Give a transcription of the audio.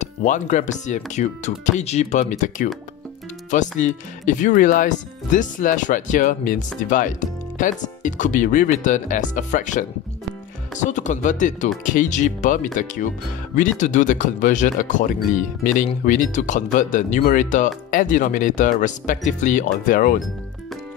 1 gram per cm cube to kg per meter cube. Firstly, if you realize this slash right here means divide, hence it could be rewritten as a fraction. So to convert it to kg per meter cube, we need to do the conversion accordingly, meaning we need to convert the numerator and denominator respectively on their own.